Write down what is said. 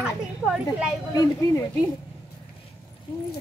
ପିନ୍ଧ, ପିନ୍ଧ, ପିନ୍ଧ।